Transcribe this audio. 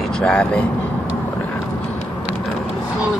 Driving. Hold on.